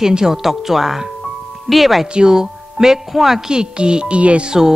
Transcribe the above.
亲像毒蛇，你的目睭欲看去其伊的事。